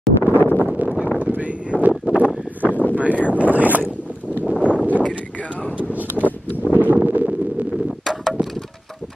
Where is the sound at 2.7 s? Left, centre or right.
Left.